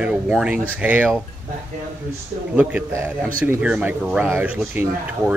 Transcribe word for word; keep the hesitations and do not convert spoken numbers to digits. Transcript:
Warnings, hail. Look at that. I'm sitting here in my garage looking toward.